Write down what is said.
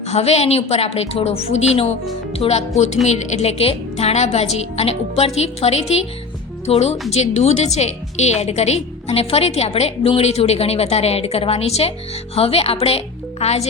હવે એની ઉપર આપણે થોડો ફુદીનો, થોડા કોથમીર એટલે કે ધાણા ભાજી અને ઉપરથી ફરીથી થોડું જે દૂધ છે એ એડ કરી અને ફરીથી આપણે ડુંગળી થોડી ઘણી વધારે એડ કરવાની છે. હવે આપણે આ જે